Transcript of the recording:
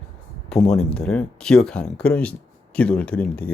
부모님들을 기억하는 그런 기도를 드리면 되겠습니다.